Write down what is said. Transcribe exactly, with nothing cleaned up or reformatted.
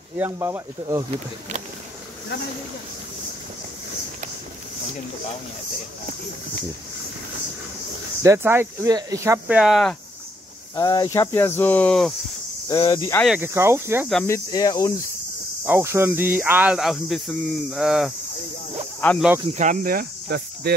Yang bawa itu, oh gitu. Mungkin untuk pawangnya ya. Der zeigt, ich habe ja, äh, ich habe ja so äh, die Eier gekauft, ja, damit er uns auch schon die Aal auch ein bisschen äh, anlocken kann, ja, dass der.